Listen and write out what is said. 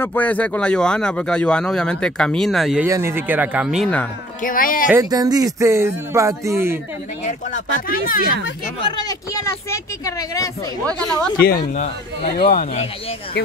No puede ser con la Joana, porque la Joana obviamente camina y ella ni siquiera camina. Que vaya. ¿Entendiste, Pati? Tiene que ver con la Patricia. Pues que corre de aquí a la seca y que regrese. Oiga, la otra. ¿Quién? La Joana. Llega, llega.